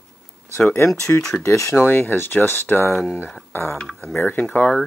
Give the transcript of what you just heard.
So M2 traditionally has just done American cars.